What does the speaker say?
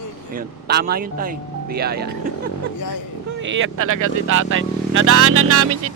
Ayun, tama yun, tay. Biyaya. Biyaya. Iyak talaga si tatay. Nadaanan namin si